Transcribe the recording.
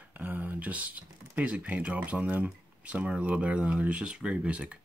Just basic paint jobs on them. Some are a little better than others, just very basic.